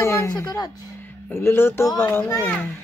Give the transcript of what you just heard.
Sa garage. Magluluto pa kami.